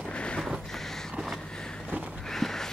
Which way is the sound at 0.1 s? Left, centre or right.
Centre.